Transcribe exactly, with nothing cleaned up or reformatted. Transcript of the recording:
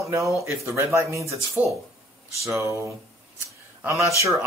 Know if the red light means it's full. So I'm not sure.